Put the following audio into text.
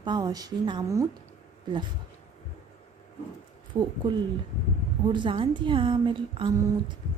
24 عمود بلفة. فوق كل غرزة عندي هعمل عمود.